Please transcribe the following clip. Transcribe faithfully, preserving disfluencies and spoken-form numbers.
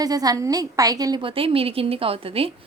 అన్నీ పైకి వెళ్ళిపోతాయి, మీది కిందికి అవుతుంది.